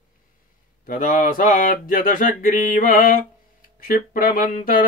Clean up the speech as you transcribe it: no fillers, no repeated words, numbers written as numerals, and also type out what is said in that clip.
तदासाद्य Dashagriva क्षिप्रमन्तर।